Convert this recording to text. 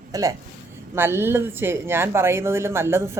അല്ലേ? നല്ലത് ഞാൻ പറയുന്നതിൽ നല്ലത്.